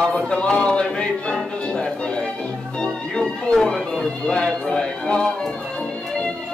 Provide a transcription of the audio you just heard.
But tomorrow they may turn to sad rags. You poor little glad rag doll.